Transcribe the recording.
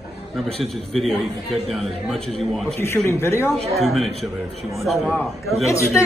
Remember, since it's video, he can cut down as much as he wants. Oh, she's shooting video? 2 minutes of it if she wants to. Wow. It's